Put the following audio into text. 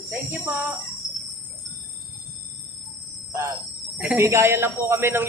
Thank you po. Nagbigayan lang po kami ng